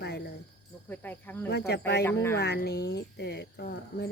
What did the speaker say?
ไปเลย หนูเคยไปครั้งหนึ่ง ว่าจะไป ตอนดำนา เมื่อวานนี้ แต่ก็ไม่